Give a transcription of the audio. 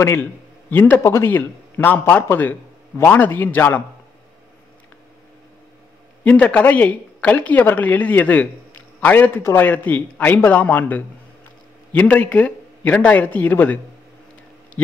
இந்த பகுதியில் நாம் பார்ப்பது வானதியின் ஜாலம். இந்த கதையை கல்கி அவர்கள் எழுதியது 1950ஆம் ஆண்டு. இன்றைக்கு 2020.